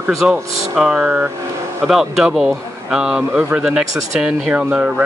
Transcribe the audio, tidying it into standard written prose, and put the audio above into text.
Results are about double over the Nexus 10 here on the.